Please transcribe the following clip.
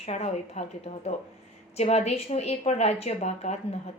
શાળાઓએ ભાગ લીધો હતો, જેમાં દેશનું એક પણ રાજ્ય બાકાત ન હતું.